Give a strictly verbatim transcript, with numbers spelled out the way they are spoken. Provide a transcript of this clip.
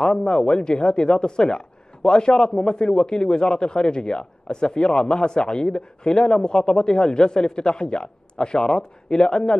العامة والجهات ذات الصلة. وأشارت ممثل وكيل وزارة الخارجية السفيرة مها سعيد خلال مخاطبتها الجلسة الافتتاحية، أشارت إلى أن.